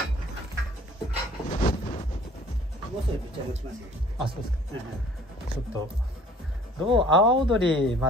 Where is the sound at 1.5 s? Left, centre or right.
Left.